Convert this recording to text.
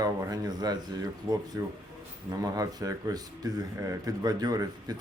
Організацією хлопців, намагався якось підбадьорити.